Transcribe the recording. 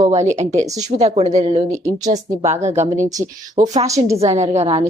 పోవాలి అంటే సుష్మిత కొణిదెలలోని ఇంట్రెస్ట్ ని బాగా గమనించి ఓ ఫ్యాషన్ డిజైనర్ గా.